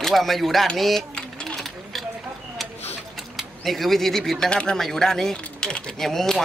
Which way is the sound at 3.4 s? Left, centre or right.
Centre.